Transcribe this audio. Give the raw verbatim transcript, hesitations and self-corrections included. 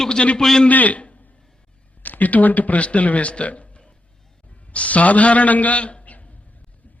చనిపోయింది? ఇటువంటి ప్రశ్నలు వేస్తారు. సాధారణంగా.